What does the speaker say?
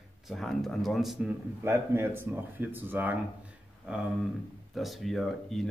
zur Hand. Ansonsten bleibt mir jetzt noch viel zu sagen, dass wir Ihnen